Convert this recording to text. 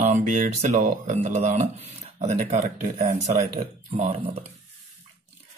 Amperes law എന്നുള്ളതാണ് അതിന്റെ correct answer ആയിട്ട് മാറുന്നത്.